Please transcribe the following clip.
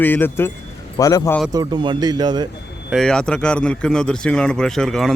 വെയിലത്ത് പല ഭാഗത്തോട്ടും വണ്ടിയില്ലാതെ യാത്രക്കാർ നിൽക്കുന്ന ദൃശ്യങ്ങളാണ് പ്രേക്ഷകർ കാണുന്നത്.